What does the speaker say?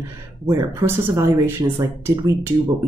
Where process evaluation is like, did we do what we